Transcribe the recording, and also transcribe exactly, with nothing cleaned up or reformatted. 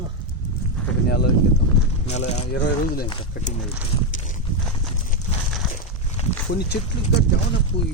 ఒక నెల క్రితం, నెల ఇరవై రోజులు అయింది సార్ కటింగ్ అయిపోయి. కొన్ని చెట్లు ఇంకా డెవలప్.